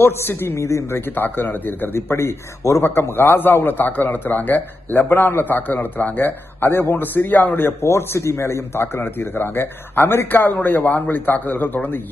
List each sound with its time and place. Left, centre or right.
0.0 s a man's voice: left
2.0 s speech: left
2.8 s a man's voice: left
7.9 s a man's voice: left